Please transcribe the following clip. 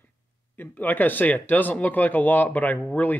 Like I say, it doesn't look like a lot, but I really